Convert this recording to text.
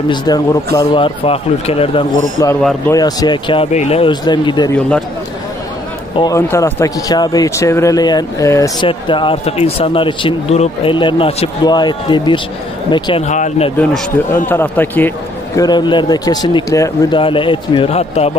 Ülkemizden gruplar var, farklı ülkelerden gruplar var. Doyasıya Kabe ile özlem gideriyorlar. O ön taraftaki Kabe'yi çevreleyen set de artık insanlar için durup ellerini açıp dua ettiği bir mekan haline dönüştü. Ön taraftaki görevliler de kesinlikle müdahale etmiyor. Hatta